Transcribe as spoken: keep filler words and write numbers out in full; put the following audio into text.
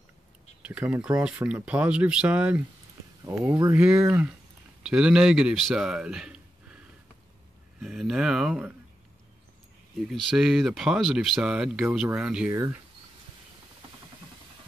To come across from the positive side over here to the negative side. And now you can see the positive side goes around here.